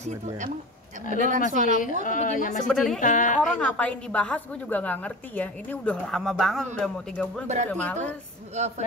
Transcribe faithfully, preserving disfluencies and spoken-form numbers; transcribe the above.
Itu emang beneran masih, suaramu atau bagaimana? uh, ya masih cinta. Sebenarnya ini orang ngapain dibahas, gue juga nggak ngerti ya. Ini udah lama banget, udah mau tiga bulan, gue udah Berarti itu males. uh,